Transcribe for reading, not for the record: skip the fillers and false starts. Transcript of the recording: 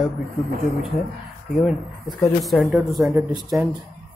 के बीचों बीच है, ठीक है फ्रेंड। इसका जो centre to centre distance.